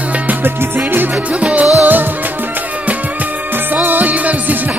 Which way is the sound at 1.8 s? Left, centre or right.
Right.